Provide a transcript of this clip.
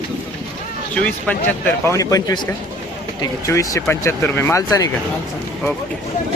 2475, 4.75 का? ठीक आहे, 2475 रुपये. मालचा नाही का? ओके.